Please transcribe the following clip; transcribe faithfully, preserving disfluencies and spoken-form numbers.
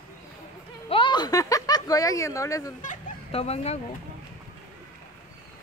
어! 고양이가 놀라서 도망가고.